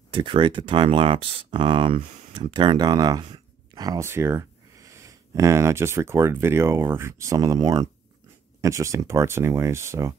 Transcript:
To create the time lapse, I'm tearing down a house here, and I just recorded video over some of the more interesting parts anyways. So.